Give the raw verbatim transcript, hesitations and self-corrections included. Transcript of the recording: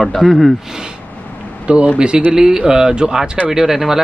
डालता हूँ। हम्म हम्म तो बेसिकली जो आज का वीडियो रहने वाला।